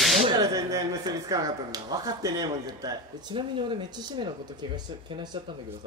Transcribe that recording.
だから全然結びつかなかったんだ。分かってねえもん絶対。ちなみに俺めっちゃ締めのことけなしちゃったんだけどさ。